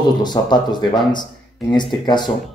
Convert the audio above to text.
Todos los zapatos de Vans, en este caso.